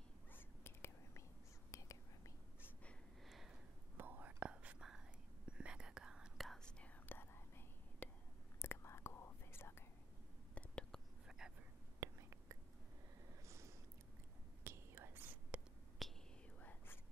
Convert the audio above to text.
Kickerumis, Kickerumis. More of my MegaCon costume that I made. Look at my cool face hugger that took forever to make. Key West, Key West.